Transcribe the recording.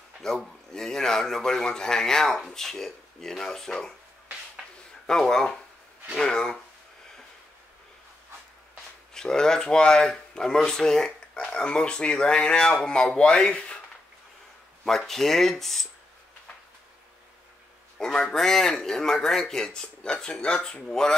No, you know, nobody wants to hang out and shit, you know, so, oh well, you know. So that's why I'm mostly either hanging out with my wife, my kids, or my grandkids. That's what